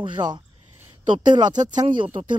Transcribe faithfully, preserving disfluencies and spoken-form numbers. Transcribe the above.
Rồi tụi tư là rất sáng nhiều tụi tư.